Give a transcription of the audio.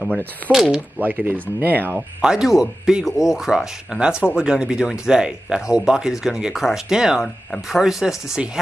And when it's full, like it is now, I do a big ore crush, and that's what we're going to be doing today. That whole bucket is going to get crushed down and processed to see how